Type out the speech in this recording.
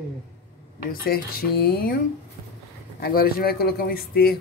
Deu certinho. Agora a gente vai colocar um esterco.